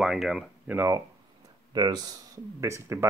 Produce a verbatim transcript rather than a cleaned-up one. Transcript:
You know, there's basically.